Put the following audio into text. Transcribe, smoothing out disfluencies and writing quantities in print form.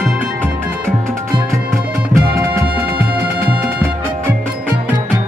(no speech)